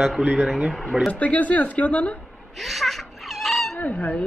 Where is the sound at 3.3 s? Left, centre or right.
Centre.